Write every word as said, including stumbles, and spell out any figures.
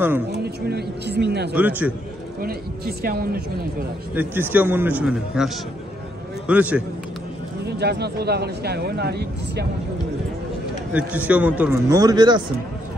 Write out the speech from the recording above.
Uni? o'n uch million ikki yuz mingdan so'rashdi. Bunichi? Buni ikki yuz kam o'n uch million so'rashdi. ikki yuz kam o'n uch million. Yaxshi. Bunichi? Buni jazma savdo qilishgan yo'q, nari ikki yuz kam o'n to'rt million. ikki yuz kam o'n to'rt million. Nomer berasizmi?